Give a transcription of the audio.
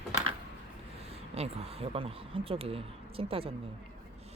아이고, 요거는 한쪽이 찐 따졌네요.